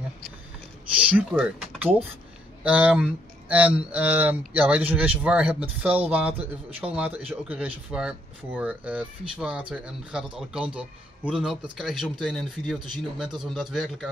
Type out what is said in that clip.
Super tof. Ja, waar je dus een reservoir hebt met vuil water, schoon water, is er ook een reservoir voor vies water en gaat dat alle kanten op. Hoe dan ook, dat krijg je zo meteen in de video te zien op het moment dat we hem daadwerkelijk aan